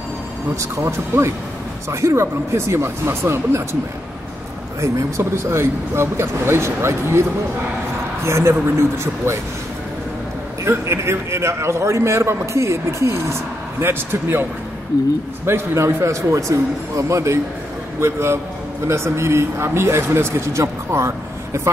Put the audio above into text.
Well, just call AAA. So I hit her up and I'm pissy at my son, but not too mad. Hey man, what's up with this? We got AAA shit, right? Can you hit the up? Yeah, I never renewed the AAA. And I was already mad about my kid, the keys, and that just took me over. Mm-hmm. So basically, now we fast forward to Monday with Vanessa and Edie. Me asked Vanessa, can she jump a car? And